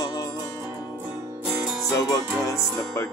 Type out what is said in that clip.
Sa wakas na pag